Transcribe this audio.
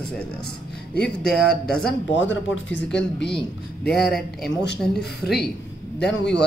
Exercises. If they are doesn't bother about physical being, they are at emotionally free, then we work.